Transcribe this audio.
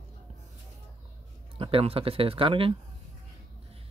Esperamos a que se descargue.